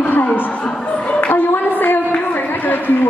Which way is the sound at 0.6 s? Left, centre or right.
Left.